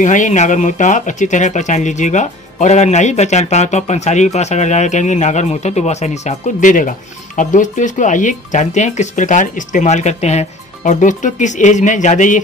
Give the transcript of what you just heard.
हाँ, ये नागरमोथा आप अच्छी तरह पहचान लीजिएगा, और अगर नहीं पहचान पाए तो आप पंसारी के पास अगर जाकर कहेंगे नागरमोथा तो वो आसानी से आपको दे देगा। अब दोस्तों इसको आइए जानते हैं किस प्रकार इस्तेमाल करते हैं और दोस्तों किस एज में ज़्यादा ये